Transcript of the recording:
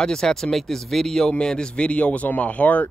I just had to make this video, man. This video was on my heart.